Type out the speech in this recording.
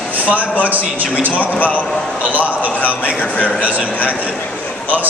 $5 each, and we talk about a lot of how Maker Faire has impacted us.